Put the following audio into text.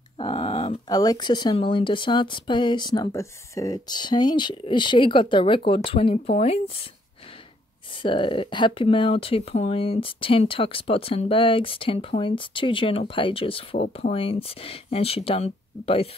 Alexis and Melinda's Artspace, number 13. She got the record 20 points. So Happy Mail, 2 points, 10 tuck spots and bags, 10 points, 2 journal pages, 4 points, and she done both.